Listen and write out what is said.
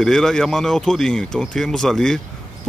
Pereira e a Manuel Tourinho. Então temos ali